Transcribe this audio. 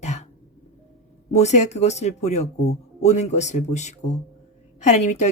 모세가 그것을 보려고 오는 것을 보시고 하나님이.